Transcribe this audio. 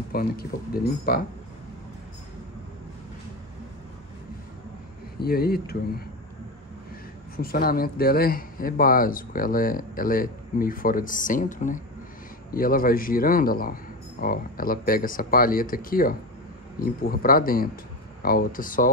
Pano aqui para poder limpar. E aí, turma, o funcionamento dela é básico. Ela é meio fora de centro, né? E ela vai girando, olha lá, ó. Ela pega essa palheta aqui, ó, e empurra para dentro. A outra só.